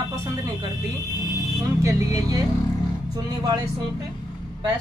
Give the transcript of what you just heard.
पसंद नहीं करती, उनके लिए ये चुन्नी वाले सूट।